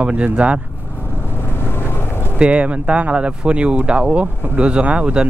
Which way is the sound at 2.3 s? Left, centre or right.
Centre.